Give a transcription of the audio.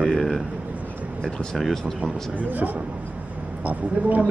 Être sérieux sans se prendre au sérieux. C'est ça. Bravo.